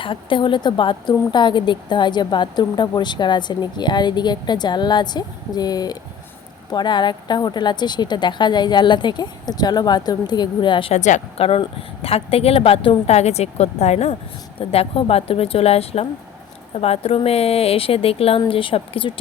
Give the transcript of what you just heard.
থাকতে হলে তো বাথরুমটা আগে দেখতে হয় যে বাথরুমটা পরিষ্কার আছে নাকি। আর এদিকে একটা জানলা আছে, যে পরে আর একটা হোটেল আছে সেটা দেখা যায় জানলা থেকে। তো চলো বাথরুম থেকে ঘুরে আসা যাক, কারণ থাকতে গেলে বাথরুমটা আগে চেক করতে হয় না। তো দেখো বাথরুমে চলে আসলাম। তো বাথরুমে এসে দেখলাম যে সব কিছু।